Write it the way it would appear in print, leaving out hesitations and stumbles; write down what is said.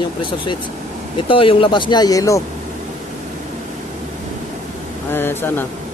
Yung pressure switch. Ito yung labas niya, yellow. Ay, sana.